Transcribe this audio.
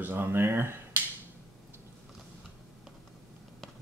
On there.